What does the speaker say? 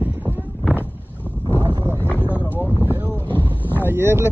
Ayer le